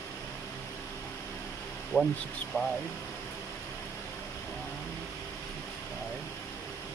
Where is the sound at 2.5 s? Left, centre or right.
Left.